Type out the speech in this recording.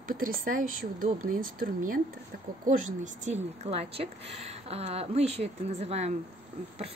Потрясающе удобный инструмент, такой кожаный стильный клатчик. Мы еще это называем.